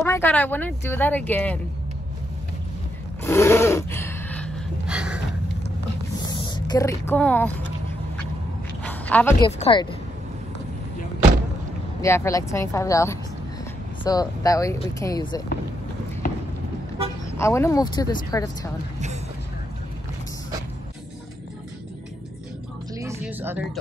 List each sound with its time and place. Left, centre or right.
0.0 s speech: centre
3.2 s gasp: centre
6.2 s speech: centre
8.8 s a sound: centre
9.5 s speech: centre
12.0 s speech: centre
17.4 s speech: centre
22.9 s speech: centre